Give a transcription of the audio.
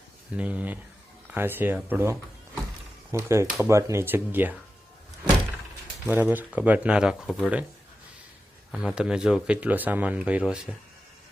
ને આ છે આપણો, શું કહેવાય, કબાટની જગ્યા, બરાબર? કબાટ ના રાખવો પડે. આમાં તમે જો કેટલો સામાન ભર્યો છે.